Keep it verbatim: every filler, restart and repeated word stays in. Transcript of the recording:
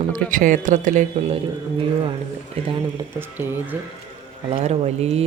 നമുക്ക് ക്ഷേത്രത്തിലേക്കുള്ളൊരു വ്യൂ ആണ്. ഇതാണ് ഇവിടുത്തെ സ്റ്റേജ്. വളരെ വലിയ.